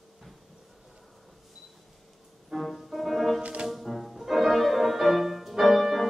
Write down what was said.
(no speech)